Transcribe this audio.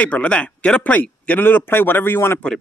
Paper like that. Get a plate. Get a little plate, whatever you want to put it.